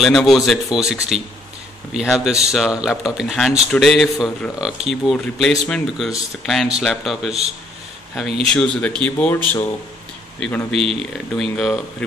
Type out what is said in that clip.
Lenovo Z460. We have this laptop in hands today for a keyboard replacement because the client's laptop is having issues with the keyboard, so we're going to be doing a